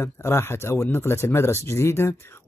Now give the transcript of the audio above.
راحت أو نقلت المدرسة جديدة.